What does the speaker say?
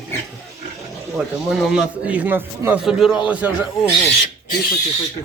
От, у мене у нас їх насобиралося вже. Ого. Тихо, тихо, тихо.